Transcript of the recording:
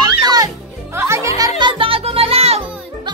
Karton! Oh, ay, yung karton, baka gumalaw!